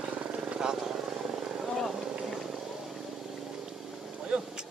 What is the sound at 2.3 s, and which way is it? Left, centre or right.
Wild animals, centre.